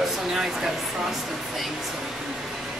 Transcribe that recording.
So now he's got a frosted thing so he can.